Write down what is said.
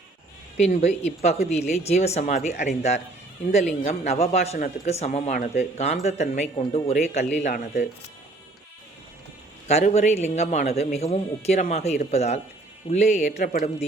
பின்பு இப்பகுதியிலே ஜீவசமாதி அடைந்தார். இந்த லிங்கம் நவபாஷணத்துக்கு சமமானது. காந்தத்தன்மை கொண்டு ஒரே கல்லிலானது. கருவறை லிங்கமானது மிகவும் உக்கிரமாக இருப்பதால் உள்ளே ஏற்றப்படும்.